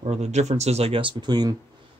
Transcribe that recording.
or the differences, I guess, between